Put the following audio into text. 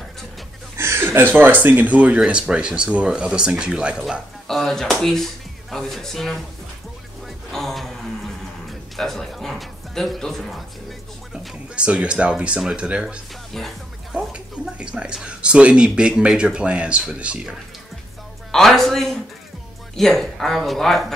As far as singing, who are your inspirations? Who are other singers you like a lot? Jacquees, August Alsina. That's like one of those are my favorites. Okay. So your style would be similar to theirs? Yeah. Okay, nice, nice. So any big major plans for this year? Honestly, yeah, I have a lot, but